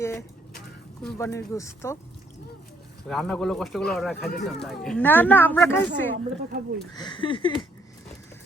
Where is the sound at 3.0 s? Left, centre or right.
Centre.